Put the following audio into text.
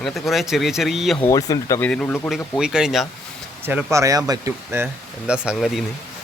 അങ്ങനത്തെ കുറേ ചെറിയ ചെറിയ ഹോൾസ് ഉണ്ട് കേട്ടോ. അപ്പോൾ ഇതിന്റെ ഉള്ളിൽ കൂടിയൊക്കെ പോയി കഴിഞ്ഞാൽ ചിലപ്പോൾ അറിയാൻ പറ്റും എന്താ സംഗതിന്ന്.